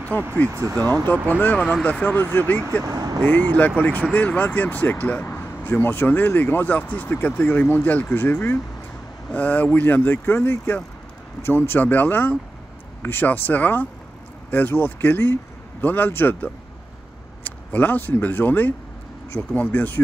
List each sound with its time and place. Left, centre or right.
0.1 s speech: left
0.5 s speech: right
1.3 s speech: centre
2.8 s speech: right
3.5 s speech: left